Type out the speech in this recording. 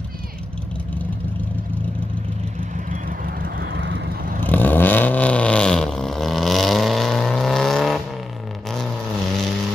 (no speech)